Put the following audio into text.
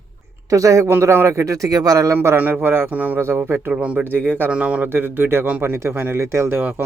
তো যাই হোক বন্ধুরা, আমরা গেটের থেকে বাড়ালাম, বাড়ানোর পরে এখন আমরা যাবো পেট্রোল পাম্পের দিকে, কারণ আমাদের দুইটা কোম্পানিতে ফাইনালি তেল দেওয়া।